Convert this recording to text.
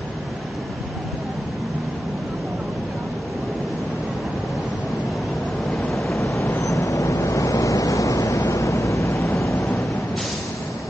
(no speech)